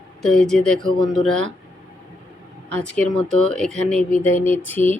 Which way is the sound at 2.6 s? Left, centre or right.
Centre.